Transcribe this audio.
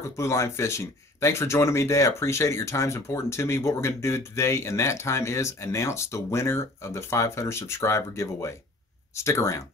With Blueline Fishing. Thanks for joining me today. I appreciate it. Your time's important to me. What we're going to do today, and that time is announce the winner of the 500 subscriber giveaway. Stick around.